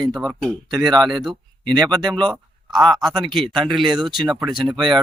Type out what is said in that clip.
ఇంతవరకు తెలియరాలేదు. ఈ నేపథ్యంలో అతనికి తండ్రి లేదు, చిన్నప్పుడే చనిపోయాడు.